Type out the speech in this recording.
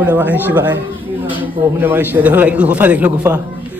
नमः शिवाय, ओम नमः शिवाय। देखो एक गुफा देख लो, गुफा।